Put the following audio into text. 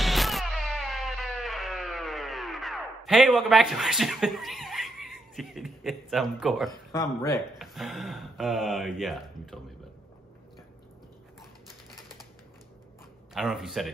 Hey, welcome back to I Should Have Been Idiots. I'm Gore. I'm Rick. Yeah, you told me, but I don't know if you said it.